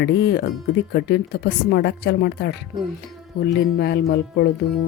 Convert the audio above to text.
ಅಗದಿ ಕಠಿಣ ತಪಸ್ಸು ಮಾಡಕ್ಕೆ ಚಾಲು ಮಾಡ್ತಾಳ್ರಿ. ಹುಲ್ಲಿನ ಮ್ಯಾಲೆ ಮಲ್ಕೊಳ್ಳೋದು.